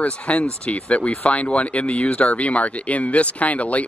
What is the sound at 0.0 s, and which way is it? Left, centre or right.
Speech, left.